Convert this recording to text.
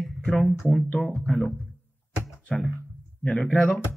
Chrome.allow. Sale. Ya lo he creado.